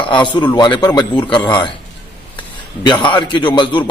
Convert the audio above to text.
आंसू रुलवाने पर मजबूर कर रहा है। बिहार के जो मजदूर।